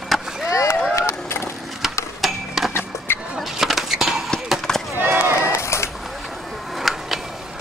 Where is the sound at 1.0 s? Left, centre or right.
Left.